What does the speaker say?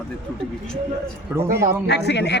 ত্রুটি বিচ্যুতি আছে। রবি এবং এক সেকেন্ড।